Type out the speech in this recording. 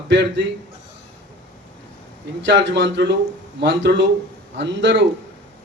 అభ్యర్థి, ఇన్ఛార్జ్ మంత్రులు అందరూ.